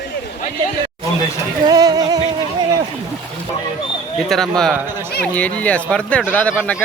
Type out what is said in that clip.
ಇತ್ತ ನಮ್ಮ ಒಂಜಿ ಎಲ್ಲಿಯ ಸ್ಪರ್ಧೆ ಉಂಟು ದಾದ ಪನ್ನಗ.